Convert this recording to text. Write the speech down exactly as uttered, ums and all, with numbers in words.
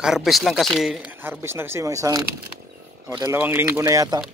Harvest lang kasi, harvest na kasi mga isang o dalawang linggo na yata.